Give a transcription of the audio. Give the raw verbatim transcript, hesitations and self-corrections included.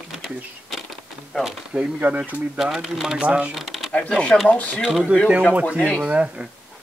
De peixe. Então. Que aí me garante umidade, mais Embaixo. Água. Aí precisa chamar o Silvio, viu? Tudo tem um motivo, né? É.